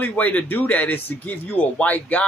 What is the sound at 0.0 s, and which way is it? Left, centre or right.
Speech, left.